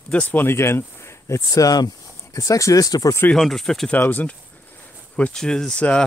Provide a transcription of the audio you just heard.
This one again, it's actually listed for 350,000, which is